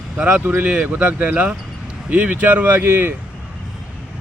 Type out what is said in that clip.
ತರಾತುರಿಲಿ ಗೊತ್ತಾಗ್ತಾ ಇಲ್ಲ. ಈ ವಿಚಾರವಾಗಿ.